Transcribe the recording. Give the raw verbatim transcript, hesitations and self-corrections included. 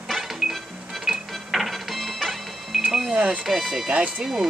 Oh yeah, I was gonna say, guys, do you